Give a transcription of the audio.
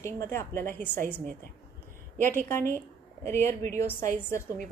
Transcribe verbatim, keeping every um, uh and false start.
सेटिंगमध्ये आपल्याला ही साईज मिळते. या ठिकाणी rear video size जर तुम्ही.